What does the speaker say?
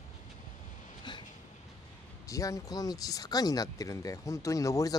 リアルにこの道坂になってるんで、本当に上り坂。